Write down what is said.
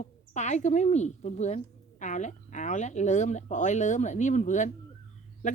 ป้ายก็ไม่มีเพื่อนๆเอาละเอาละเริ่มแล้วป้าอ้อยเริ่มแล้วนี่เพื่อนๆ